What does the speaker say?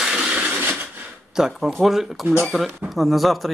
Так, похоже, аккумуляторы. Ладно, завтра.